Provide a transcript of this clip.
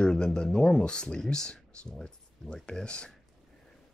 Than the normal sleeves. So like this.